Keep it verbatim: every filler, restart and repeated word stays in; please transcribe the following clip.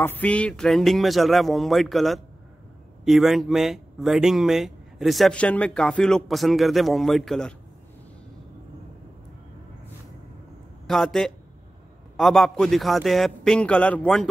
काफ़ी ट्रेंडिंग में चल रहा है warm white colour. Event में, वेडिंग में, रिसेप्शन में काफ़ी लोग पसंद करते हैं warm white colour. दिखाते अब आपको दिखाते हैं pink colour one.